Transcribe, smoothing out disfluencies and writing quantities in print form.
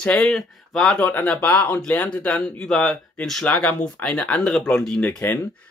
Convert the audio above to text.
Tell war dort an der Bar und lernte dann über den Schlagermove eine andere Blondine kennen.